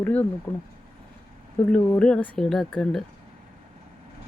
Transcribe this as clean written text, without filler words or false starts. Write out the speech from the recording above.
വന്നിക്കണു. ഒരു ലോറി അവിടെ സൈഡാക്കുന്നുണ്ട്.